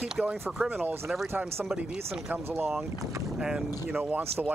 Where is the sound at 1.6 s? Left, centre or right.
Centre.